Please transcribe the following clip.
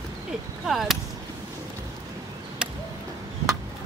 Hey, Kat.